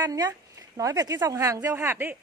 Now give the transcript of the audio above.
Nhá. Nói về cái dòng hàng gieo hạt ấy.